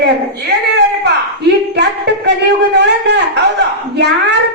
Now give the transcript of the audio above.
ಏನ್ ಹೇಳ್ಯಾರಪ್ಪ? ಈ ಕೆಟ್ಟ ಕಲಿಯುಗದೊಳಗ ಹೌದು. ಯಾರ.